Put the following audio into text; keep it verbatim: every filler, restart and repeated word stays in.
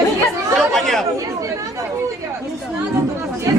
Все понятно.